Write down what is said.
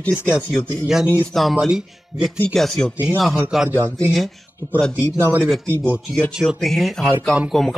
कैसी होती है, यानी इस नाम वाली व्यक्ति कैसे होते हैं, आखिरकार जानते हैं। तो प्रदीप नाम वाले व्यक्ति बहुत ही अच्छे होते हैं, हर काम को।